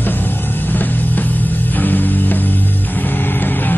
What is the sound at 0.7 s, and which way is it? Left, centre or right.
Music, left.